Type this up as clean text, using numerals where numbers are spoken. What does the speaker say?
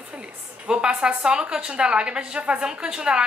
Feliz. Vou passar só no cantinho da lágrima. A gente vai fazer um cantinho da lágrima.